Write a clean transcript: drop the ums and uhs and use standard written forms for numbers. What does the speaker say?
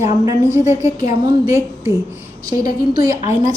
আমরা নিজেদেরকে কেমন দেখতে সেইটা কিন্তু এই আয়না।